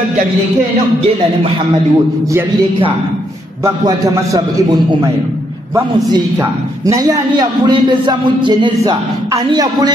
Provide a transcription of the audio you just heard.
Bireke eno, genda ne Muhammadi wo. Yabireka. Bakwata Musab ibn Umair bamuziika. Naye ani yakulembeza mu jeneza? Ani?